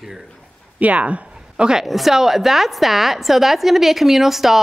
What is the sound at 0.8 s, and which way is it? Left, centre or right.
Speech, right.